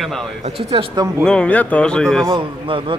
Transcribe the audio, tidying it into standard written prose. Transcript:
А что тебя штамбует? Ну, у меня тоже есть. На